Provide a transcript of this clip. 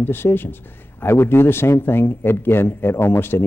Decisions. I would do the same thing again at almost any